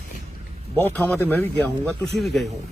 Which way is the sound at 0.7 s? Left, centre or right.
Centre.